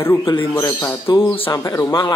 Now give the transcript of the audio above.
Baru beli murai batu sampai rumah.